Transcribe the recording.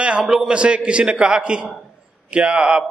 हम लोगों में से किसी ने कहा कि क्या आप